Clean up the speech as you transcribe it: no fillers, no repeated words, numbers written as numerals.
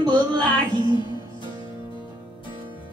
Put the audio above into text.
Bud Light.